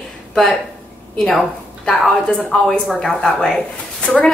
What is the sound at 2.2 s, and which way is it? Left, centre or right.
A woman's voice, centre.